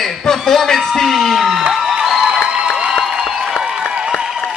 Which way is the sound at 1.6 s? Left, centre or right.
Centre.